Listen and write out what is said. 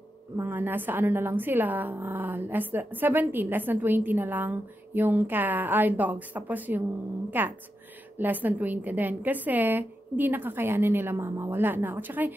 Mga nasa ano na lang sila, less than 17, less than 20 na lang yung dogs. Tapos yung cats, less than 20 din. Kasi hindi nakakayanan nila mama. Wala na ako. Tsaka